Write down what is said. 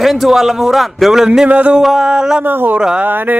Bixintu waa lama huraan. Dowladnimadu waa lama huraane.